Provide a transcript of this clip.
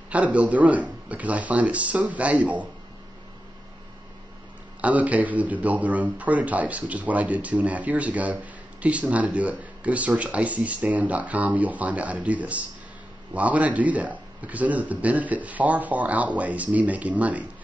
How to build their own, because I find it so valuable. I'm okay for them to build their own prototypes, which is what I did 2.5 years ago. Teach them how to do it. Go search icstand.com and you'll find out how to do this. Why would I do that? Because I know that the benefit far, far outweighs me making money.